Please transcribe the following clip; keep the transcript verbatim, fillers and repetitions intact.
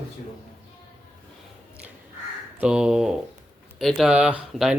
তো এটা ডাইনিং।